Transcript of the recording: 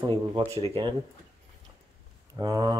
Definitely would watch it again.